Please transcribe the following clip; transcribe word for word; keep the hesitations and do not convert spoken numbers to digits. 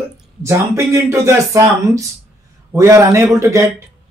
Jumping into the sums, we are unable to get.